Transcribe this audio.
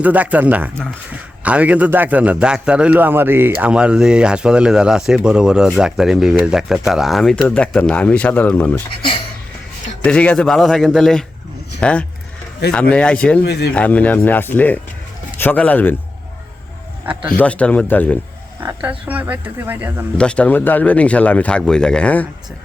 কিন্তু ডাক্তার না, আমি কিন্তু ডাক্তার না। ডাক্তার হইলো আমার যে হাসপাতালে যারা আছে বড় বড় doctor, MBBS doctor তারা। আমি তো ডাক্তার না, আমি সাধারণ মানুষ। তো ঠিক আছে, ভালো থাকেন তাহলে। হ্যাঁ, আপনি আইসেন, আপনি আসলে সকাল আসবেন, 10টার মধ্যে আসবেন। 8টার সময় বাইরে থেকে বাইরে যান। 10টার মধ্যে আসবেন ইনশাল্লাহ, আমি থাকবো ওই জায়গায়। হ্যাঁ। আচ্ছা।